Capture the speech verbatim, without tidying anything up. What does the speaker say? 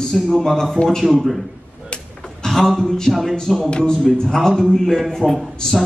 Single mother, four children. How do we challenge some of those myths? How do we learn from such?